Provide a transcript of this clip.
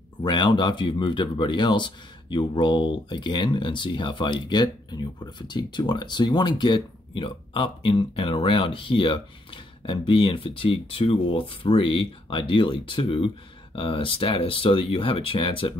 Round after you've moved everybody else, you'll roll again and see how far you get, and you'll put a fatigue 2 on it. So you want to get, up in and around here and be in fatigue 2 or 3, ideally 2, status, so that you have a chance at